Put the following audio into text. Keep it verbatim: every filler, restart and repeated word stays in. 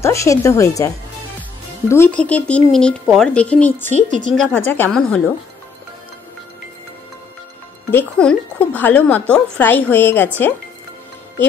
সেদ্ধ হয়ে যায়। দুই থেকে তিন মিনিট পর দেখে নিচ্ছি চিচিঙ্গা ভাজা কেমন হলো। দেখুন, খুব ভালো মতো ফ্রাই হয়ে গেছে।